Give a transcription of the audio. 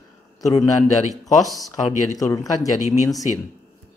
Turunan dari cos kalau dia diturunkan jadi min sin.